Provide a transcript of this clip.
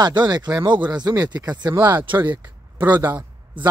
Donekle mogu razumjeti kad se mlad čovjek proda.